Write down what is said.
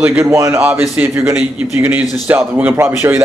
Really good one, obviously, if you're gonna use the stealth. We're gonna probably show you that.